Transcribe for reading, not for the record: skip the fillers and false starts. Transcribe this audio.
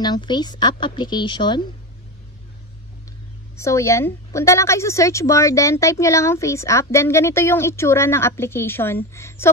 Ng FaceApp application. So, yan. Punta lang kayo sa search bar, then type nyo lang ang FaceApp, then ganito yung itsura ng application. So,